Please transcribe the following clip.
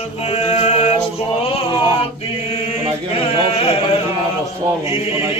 Των Αγίων Ενδόξων και Πανευφήμων Αποστόλων, των